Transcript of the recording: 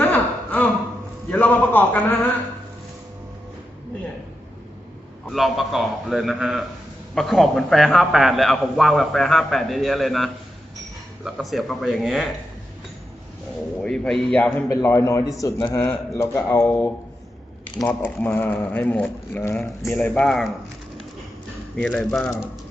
อ้าวเดี๋ยวเรามาประกอบกันนะฮะ นี่ ลองประกอบเลยนะฮะ ประกอบเหมือนแฟร์58เลยเอาผมวางแบบแฟร์58เยอะๆเลยนะ แล้วก็เสียบเข้าไปอย่างเงี้ย โอ้ยพยายามให้มันเป็นรอยน้อยที่สุดนะฮะ แล้วก็เอา น็อตออกมาให้หมดนะ มีอะไรบ้าง มีอะไรบ้าง